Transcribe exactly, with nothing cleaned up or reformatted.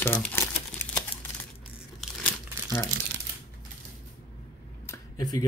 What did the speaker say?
So, all right. If you